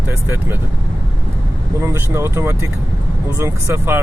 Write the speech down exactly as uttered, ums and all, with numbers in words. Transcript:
Test etmedim. Bunun dışında otomatik uzun kısa far.